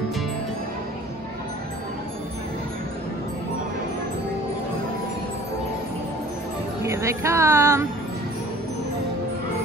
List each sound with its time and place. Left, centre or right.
6.8 s music: centre